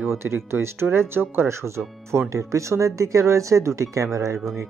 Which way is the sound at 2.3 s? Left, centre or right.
Right.